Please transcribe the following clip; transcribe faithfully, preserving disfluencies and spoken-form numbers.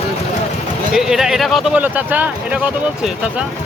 এ- এটা এটা কত বললো চাচা? এটা কত বলছে চাচা?